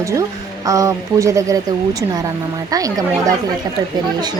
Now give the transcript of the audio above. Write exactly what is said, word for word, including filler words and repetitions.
రోజు పూజ దగ్గర అయితే కూర్చున్నారన్నమాట. ఇంకా మోదాకులు ఎట్లా ప్రిపేర్ చేసి.